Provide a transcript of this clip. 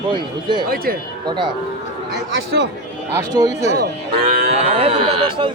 কই হইছে? হয়েছে। কটা? 800। 800 হইছে।